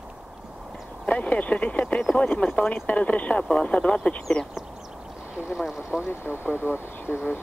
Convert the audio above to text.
Россия 6038, исполнительно разрешаю, полоса 24. Принимаем исполнительный УП-24.